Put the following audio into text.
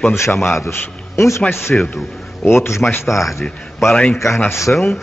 Quando chamados, uns mais cedo, outros mais tarde, para a encarnação.